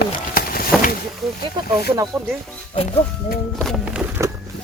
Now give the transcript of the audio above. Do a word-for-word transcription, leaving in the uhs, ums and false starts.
아니, 그 깨끗, 어, 그 나쁜데? 아, 이거? 네, 이렇게.